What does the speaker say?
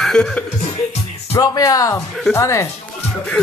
Broke my arm, hasn't it?